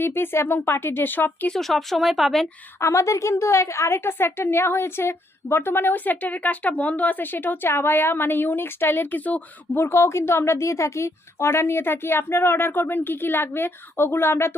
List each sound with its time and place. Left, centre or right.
0.0 s a woman's voice: left
1.5 s speech: centre
2.8 s a woman's voice: left
9.8 s speech: left